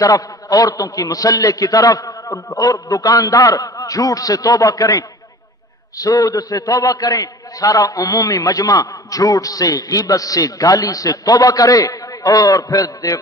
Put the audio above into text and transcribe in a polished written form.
तरफ, औरतों की मुसल्ले की तरफ, और दुकानदार झूठ से तौबा करें, सूद से तौबा करें, सारा उमूमी मजमा झूठ से, गीबत से, गाली से तौबा करे। और फिर देखो।